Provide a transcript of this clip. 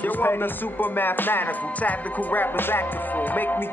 Yo, I'm the super mathematical, tactical rappers act a fool. Make me.